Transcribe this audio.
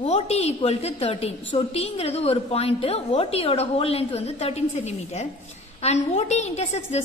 OT equal to 13. So Tங்கிறது ஒரு point, OT யோட whole length வந்து 13 centimeter and OT intersects the